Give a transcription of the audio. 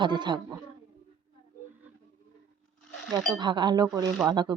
থাকবো। যত ভালো করে বাঁধাকপি।